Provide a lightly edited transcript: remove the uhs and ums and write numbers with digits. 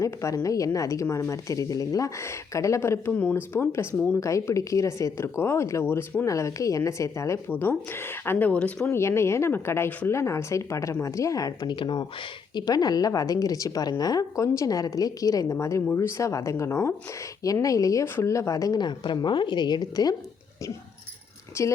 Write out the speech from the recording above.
இப்போ பாருங்கள், எண்ணெய் அதிகமான மாதிரி தெரியுது இல்லைங்களா? கடலைப்பருப்பு 3 ஸ்பூன் ப்ளஸ் 3 கைப்பிடி கீரை சேர்த்துருக்கோம். இதில் 1 ஸ்பூன் அளவுக்கு எண்ணெய் சேர்த்தாலே போதும். அந்த 1 ஸ்பூன் எண்ணெயை நம்ம கடாய் ஃபுல்லாக 4 சைடு படுற மாதிரி ஆட் பண்ணிக்கணும். இப்போ நல்லா வதங்கிருச்சு பாருங்கள். கொஞ்ச நேரத்துலேயே கீரை இந்த மாதிரி முழுசாக வதங்கணும். எண்ணெயிலேயே ஃபுல்லாக வதங்கின அப்புறமா இதை எடுத்து சில்லுன்னு.